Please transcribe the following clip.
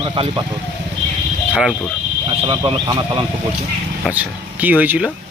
আমরা কালীপাথর। সালানপুর। হ্যাঁ, সালানপুর, আমরা থানা সালানপুর বলছি। আচ্ছা, কি হয়েছিল?